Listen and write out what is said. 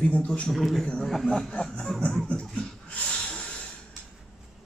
Vidim točno publike, ne.